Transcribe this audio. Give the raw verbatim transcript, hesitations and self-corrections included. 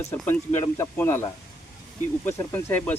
Sarpanch मॅडमचा phone आला की उपसरपंच साहेब.